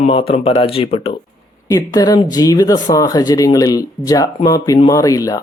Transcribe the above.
മാത്രം പരാജയപ്പെട്ടു. ഇത്തരം ജീവിത സാഹചര്യങ്ങളിൽ ജാക്ക് മാ പിന്മാറിയില്ല.